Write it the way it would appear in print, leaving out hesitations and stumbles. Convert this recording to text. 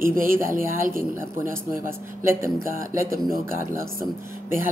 Y ve y dale a alguien las buenas nuevas. Let them know God loves them. Déjale.